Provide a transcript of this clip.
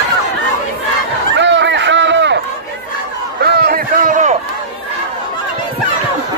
No visado! No visado!